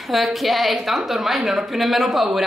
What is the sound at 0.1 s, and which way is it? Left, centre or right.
A man's voice, centre.